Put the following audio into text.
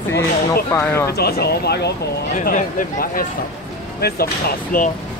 Note 5 啊嘛。你阻住我買嗰部啊！你唔買 S10 S10 Plus 咯。